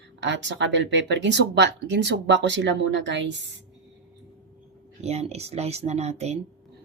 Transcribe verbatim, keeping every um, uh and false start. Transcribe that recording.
At saka bell pepper. Ginsugba, ginsugba ko sila muna, guys. Yan, slice na natin.